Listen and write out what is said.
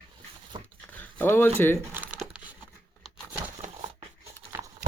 আবার বলছে।